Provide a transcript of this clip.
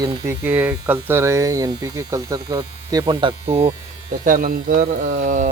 NPK culture आहे, NPK culture ते पण टाकतो. त्याच्यानंतर.